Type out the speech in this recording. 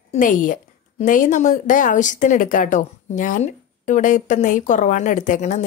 നെയ്യ് നമ്മുടെ ആവശ്യത്തിന് എടുക്കാം കേട്ടോ. ഞാൻ ഇവിടെ ഇപ്പം നെയ്യ് കുറവാണ് എടുത്തേക്കണത്.